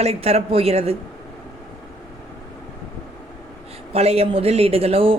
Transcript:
தரப்போகிறது. பழைய முதலீடுகளோ